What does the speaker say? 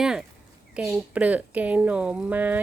แกงเปรอะแกงหน่อไม้